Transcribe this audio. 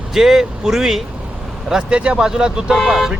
जे पूर्वी रस्त्याच्या बाजूला दुतर्फा.